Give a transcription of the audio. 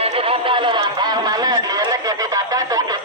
ที่ท่านได้ระหว่างทางมาแลกเหรียญและเกียรติบัตรได้ตรงจุด